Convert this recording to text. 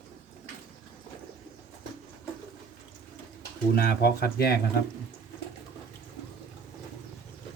ปูนาเพาะคัดแยกนะครับ